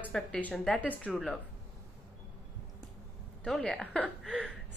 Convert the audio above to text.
Expectation. That is true love. Told ya.